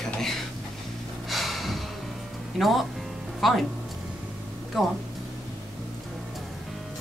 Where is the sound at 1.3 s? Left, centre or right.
Centre.